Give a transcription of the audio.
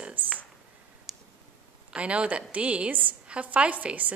I know that these have 5 faces.